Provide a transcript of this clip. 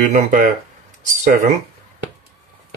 Number 7.